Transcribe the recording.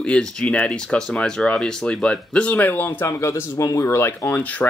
Is G Natty's customizer, obviously, but this was made a long time ago. This is when we were like on track.